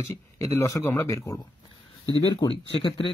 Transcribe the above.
এদের লসাগু আমরা বের করব। যদি বের করি, সেক্ষেত্রে।